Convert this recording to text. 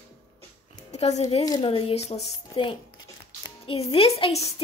Because it is another useless thing. Is this a